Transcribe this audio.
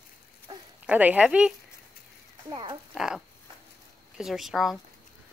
Are they heavy? No. Oh. Because you're strong.